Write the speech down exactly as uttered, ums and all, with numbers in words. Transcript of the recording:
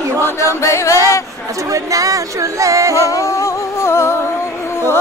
You want done, baby? I do it naturally. Oh.